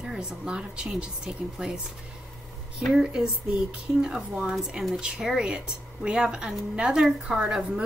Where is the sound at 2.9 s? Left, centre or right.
Centre.